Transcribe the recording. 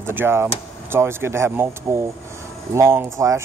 The job. It's always good to have multiple long flash.